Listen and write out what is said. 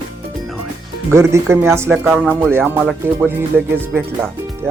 गर्दी कमी असल्या कारणामुळे आम्हाला टेबलही लगेच भेटला.